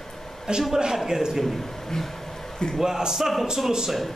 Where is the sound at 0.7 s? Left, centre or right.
Right.